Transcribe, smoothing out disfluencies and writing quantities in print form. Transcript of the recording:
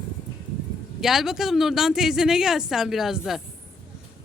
Gel bakalım Nurdan teyzene gel sen biraz da.